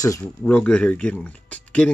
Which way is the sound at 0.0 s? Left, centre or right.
Centre.